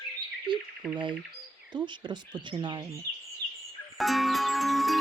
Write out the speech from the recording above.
і клей. Тож розпочинаємо.